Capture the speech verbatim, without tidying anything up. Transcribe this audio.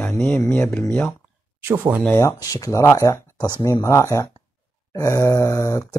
يعني مية بالمية. شوفوا هنايا الشكل رائع، تصميم رائع. آه.